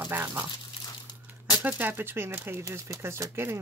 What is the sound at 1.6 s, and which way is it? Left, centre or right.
Speech, right.